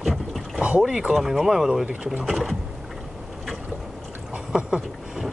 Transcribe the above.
アホリイカが目の前まで泳いできてるな。